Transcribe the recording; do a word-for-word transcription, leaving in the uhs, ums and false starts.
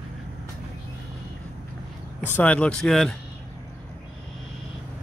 The side looks good.